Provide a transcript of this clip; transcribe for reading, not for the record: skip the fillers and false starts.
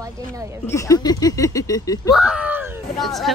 I didn't know you were videoing. It's kind